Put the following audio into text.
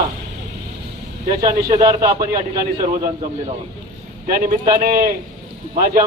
त्याच्या निषेधार्थ आपण या ठिकाणी सर्वजण जमलेलो आहोत. त्या निमित्ताने माझ्या.